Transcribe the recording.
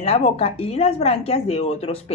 La boca y las branquias de otros peces.